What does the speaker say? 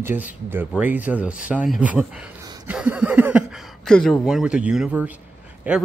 Just the rays of the sun. Because they're one with the universe.